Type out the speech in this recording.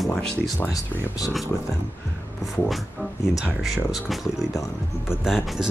Watch these last 3 episodes with them before the entire show is completely done. But that is